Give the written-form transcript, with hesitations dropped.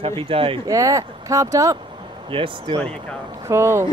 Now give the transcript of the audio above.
Happy day. Yeah, carbed up? Yes, still. Plenty of carbs. Cool.